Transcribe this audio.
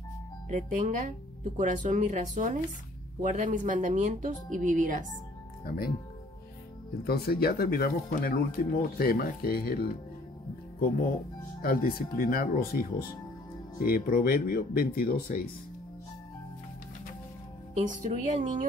Retenga tu corazón mis razones, guarda mis mandamientos y vivirás. Amén. Entonces ya terminamos con el último tema, que es el cómo al disciplinar los hijos. Proverbio 22:6. Instruye al niño.